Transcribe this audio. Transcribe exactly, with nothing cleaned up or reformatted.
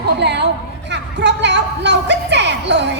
ครบแล้ว ค่ะ ครบแล้วเราก็แจกเลย